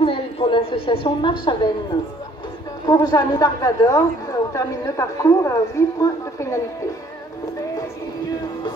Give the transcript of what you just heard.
Pour l'association Marche à Vennes. Pour Jeanne Dark Vador, on termine le parcours à 8 points de pénalité.